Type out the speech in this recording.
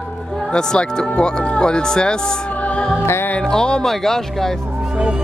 That's like what it says. And oh my gosh, guys, this is so